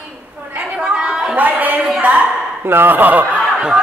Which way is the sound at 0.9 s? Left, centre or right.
Centre.